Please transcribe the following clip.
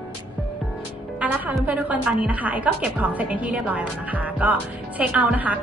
เอาละค่ะเพื่อนๆทุกคนตอนนี้นะคะไอก็เก็บของเสร็จเป็นที่เรียบร้อยแล้วนะคะ ก็เช็คเอาท์นะคะ